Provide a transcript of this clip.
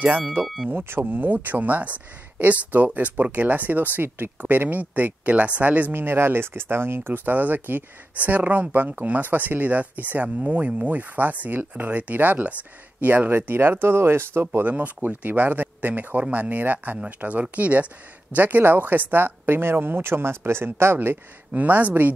Brillando mucho, mucho más. Esto es porque el ácido cítrico permite que las sales minerales que estaban incrustadas aquí se rompan con más facilidad y sea muy, muy fácil retirarlas. Y al retirar todo esto podemos cultivar de mejor manera a nuestras orquídeas, ya que la hoja está primero mucho más presentable, más brillante.